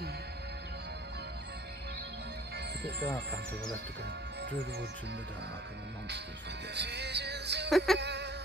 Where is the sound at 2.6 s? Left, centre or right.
Right.